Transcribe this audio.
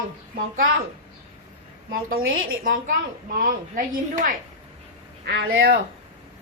มองกล้อง มองตรงนี้นี่มองกล้อง มองและยิ้มด้วย อ้าวเร็ว